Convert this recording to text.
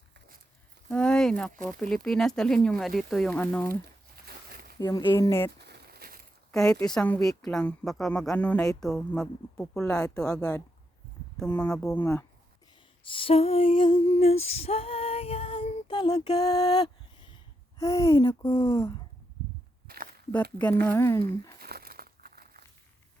Ay, nako. Pilipinas, dalhin nyo nga dito yung ano, yung init. Kahit isang week lang, baka mag-ano na ito, magpupula ito agad. Itong mga bunga. Sayang na sayang talaga. Ay, nako. Ba't ganon?